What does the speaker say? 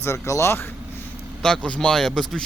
Дзеркалах. Також має безключовий.